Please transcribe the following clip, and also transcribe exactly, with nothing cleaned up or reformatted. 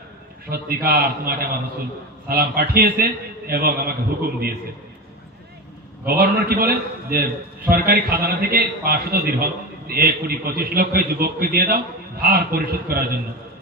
সত্যিকার তোমাকে আমার রসুল সালাম পাঠিয়েছে এবং আমাকে হুকুম দিয়েছে। গভর্নর কি বলে যে সরকারি খাজানা থেকে পাঁচশত দিরহাম, এক কোটি পঁচিশ লক্ষ যুবককে দিয়ে দাও ধার পরিশোধ করার জন্য।